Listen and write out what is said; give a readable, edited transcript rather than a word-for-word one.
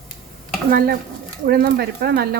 നല്ല ഉഴുന്നും പരിപ്പ് നല്ല